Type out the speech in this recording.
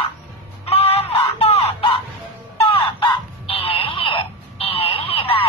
妈妈、爸爸、爸爸、爷爷、爷爷、奶。